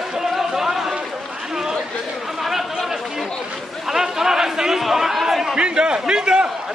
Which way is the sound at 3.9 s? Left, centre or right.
Centre.